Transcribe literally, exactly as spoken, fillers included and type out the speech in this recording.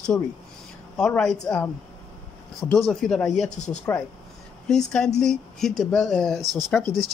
Story. All right, um, for those of you that are yet to subscribe, please kindly hit the bell, uh, subscribe to this.